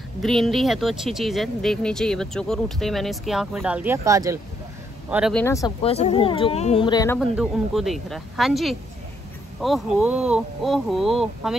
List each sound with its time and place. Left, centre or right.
0.2 s speech: centre
5.1 s speech: centre
7.2 s speech: centre